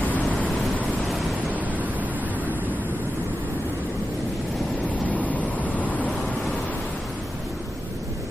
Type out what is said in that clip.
(no speech)